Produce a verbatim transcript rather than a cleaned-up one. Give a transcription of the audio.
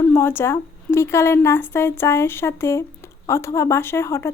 মজা। বিকালের নাস্তায় চায়ের সাথে অথবা বাসায় হঠাৎ।